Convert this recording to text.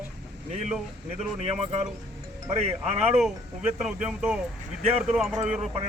నీళ్లు, నిధులు, నియామకాలు. మరి ఆనాడు ఉవ్వెత్తున ఉద్యమంతో విద్యార్థులు అమరవీరులు 12.